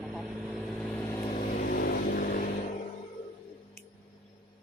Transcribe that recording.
นะคะ